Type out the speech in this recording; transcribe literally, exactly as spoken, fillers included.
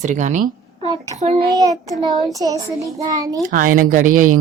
గాని పట్టుకునే యత్నం చేసిరి గాని ఆయన గడియ.